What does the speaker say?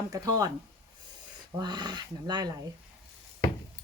ำกระท่อน ว้าน้ำลายไหล